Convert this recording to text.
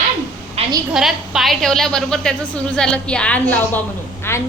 आणि घरात पाय ठेवल्याबरोबर त्याचं सुरू झालं की आण लाव बा म्हणून आण.